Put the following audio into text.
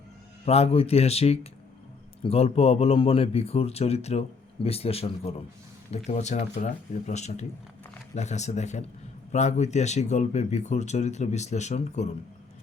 প্রাগৈতিহাসিক গল্প অবলম্বনে ভিখুর চরিত্র বিশ্লেষণ করুন। দেখতে পাচ্ছেন আপনারা এই প্রশ্নটি লেখা আছে, দেখেন, প্রাগৈতিহাসিক গল্পে ভিখুর চরিত্র বিশ্লেষণ করুন।